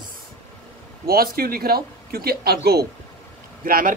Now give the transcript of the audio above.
Was क्यों लिख रहा हूं? क्योंकि अगो ग्रामर।